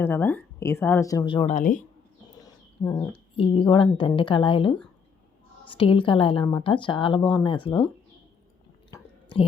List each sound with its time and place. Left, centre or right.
0.0 s a woman's voice: centre; by 1.8 s left
2.4 s a sound: centre
3.3 s a woman's voice: left
8.9 s chewing: left